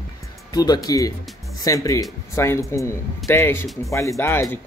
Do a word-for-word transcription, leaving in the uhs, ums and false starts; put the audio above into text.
Tudo aqui sempre saindo com teste, com qualidade.